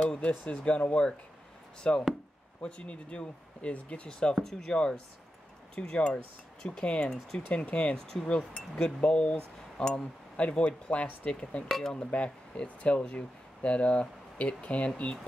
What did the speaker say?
This is gonna work. So what you need to do is get yourself two jars, two cans, two tin cans, two real good bowls. I'd avoid plastic. I think here on the back it tells you that it can eat.